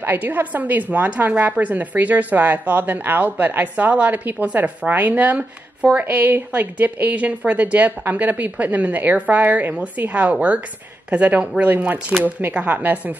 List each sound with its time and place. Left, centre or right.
0.0 s a woman's voice: right